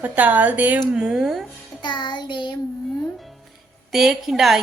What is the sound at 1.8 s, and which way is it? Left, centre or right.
Music, left.